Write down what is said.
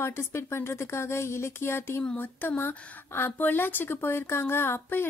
Participate பண்றதுக்காக Ilakkiya team மொத்தமா பொள்ளாச்சிக்கு போயிருக்காங்க. அப்ப.